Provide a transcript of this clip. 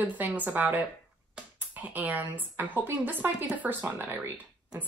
Good things about it. And I'm hoping this might be the first one that I read.